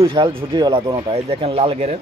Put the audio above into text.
চুইঠাল ঝুটিওয়ালা দোনোটা। এই দেখেন লাল গেরের।